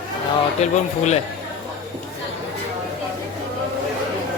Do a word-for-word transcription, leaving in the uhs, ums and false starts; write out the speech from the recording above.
हा हॉटेल पण फुल आहे.